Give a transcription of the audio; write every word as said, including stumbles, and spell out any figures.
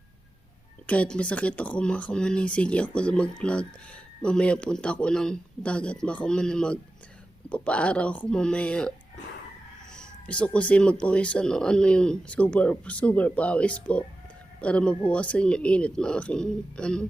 Kahit may sakit ako mga kamuning, sige ako sa mag-vlog. Mamaya punta ako ng dagat mga kamuning, mag magpapaaraw ako mamaya. Gusto ko kasi magpawis ano, ano yung super, super pawis po para mabawasan yung init ng aking ano.